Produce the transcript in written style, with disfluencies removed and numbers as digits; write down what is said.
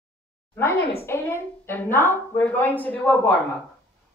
My name is Elin and now we're going to do a warm-up.